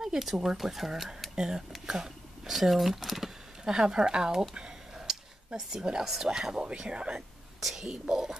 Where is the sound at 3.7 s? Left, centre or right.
Centre.